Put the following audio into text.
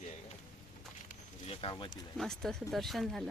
तुझ्या कामाची. मस्त असं दर्शन झालं.